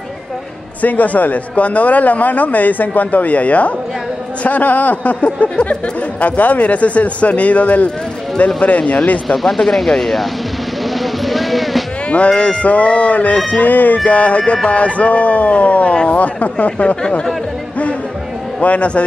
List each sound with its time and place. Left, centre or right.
0.8 s speech: left
4.4 s music: left
9.3 s speech: centre
11.0 s music: centre
12.1 s music: left
18.6 s music: left